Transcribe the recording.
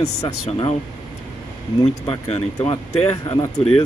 Sensacional, muito bacana. Então até a natureza.